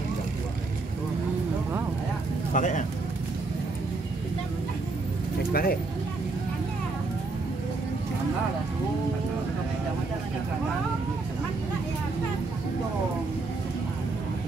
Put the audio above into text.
Wow. Pakai ya? Pakai.